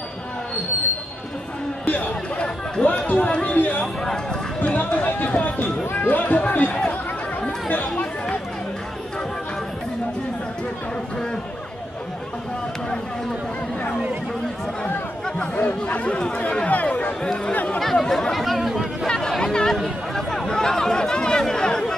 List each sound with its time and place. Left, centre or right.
1.9 s a sound: left
2.4 s speech: left
3.5 s speech: left
3.8 s a man's voice: centre
4.6 s speech: left
15.2 s speech: left
17.2 s a man's voice: centre
19.0 s chatter: centre